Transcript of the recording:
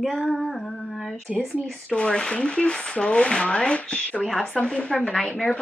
Gosh. Disney Store, thank you so much. So we have something from Nightmare